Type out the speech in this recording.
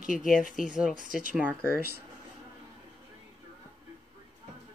You gift these little stitch markers.